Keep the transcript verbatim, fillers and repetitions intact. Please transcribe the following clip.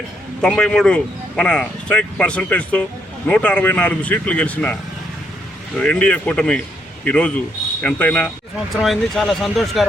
తొంభై మూడు మన స్ట్రైక్ పర్సంటేజ్తో నూట అరవై నాలుగు సీట్లు గెలిచిన ఎన్డీఏ కూటమి ఈరోజు ఎంతైనా సంవత్సరం అయింది, చాలా సంతోషకరం.